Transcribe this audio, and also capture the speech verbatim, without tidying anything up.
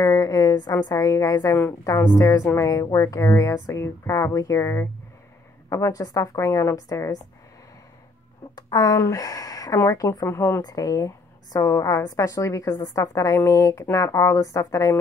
Is, I'm sorry you guys, I'm downstairs in my work area, so you probably hear a bunch of stuff going on upstairs. Um, I'm working from home today, so uh, especially because the stuff that I make, not all the stuff that I make.